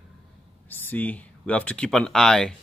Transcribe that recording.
See, we have to keep an eye.